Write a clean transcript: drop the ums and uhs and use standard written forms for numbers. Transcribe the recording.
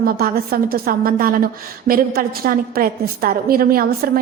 భాగస్వామితో సంబంధాలను మెరుగుపరచడానికి ప్రయత్నిస్తారు. మీరు మీ అవసరమైన